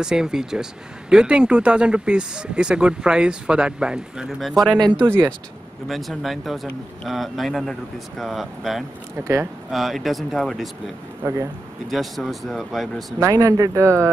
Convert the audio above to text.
The same features. Do you think 2000 rupees is a good price for that band? For an enthusiast? You mentioned 900 rupees ka band. Okay. It doesn't have a display. Okay. It just shows the vibrations. 900.